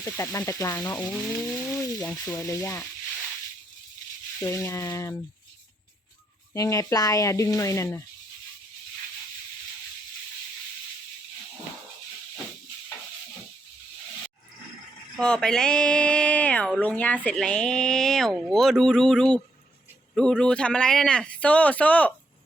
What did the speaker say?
ไปตัดบ้านตะกลางเนาะโอ้ยอย่างสวยเลยย่า สวยงาม ยังไงปลายอ่ะ ดึงหน่อยนั่นน่ะ พอไปแล้ว ลงหญ้าเสร็จแล้วโอ้ดูดูดู ดูดูทำอะไรนั่นน่ะ โซ่โซ่